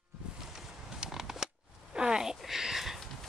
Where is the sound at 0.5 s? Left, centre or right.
Centre.